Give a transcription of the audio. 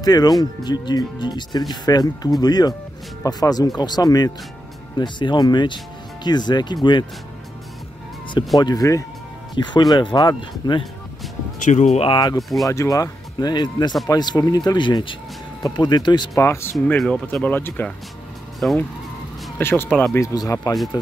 Esteirão de esteira de ferro em tudo aí, ó, para fazer um calçamento, né? Se realmente quiser que aguenta. Você pode ver que foi levado, né? Tirou a água pro lado de lá, né? Nessa parte foi muito inteligente, para poder ter um espaço melhor para trabalhar de cá. Então, deixar os parabéns para os rapazes.